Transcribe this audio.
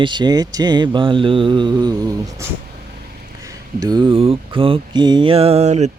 এসেছে ভালো, দুঃখ কি আর।